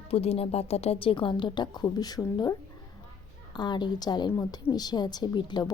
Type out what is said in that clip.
পুদিনা পাতাটার যে গন্ধটা খুবই সুন্দর। আর এই চালের মধ্যে মিশে আছে বিট লবণ।